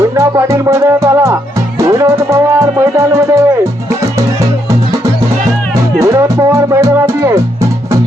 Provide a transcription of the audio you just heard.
मुन्ना पाटील मैदानात आला. विनोद पवार मैदानामध्ये. विनोद पवार मैदानात ये.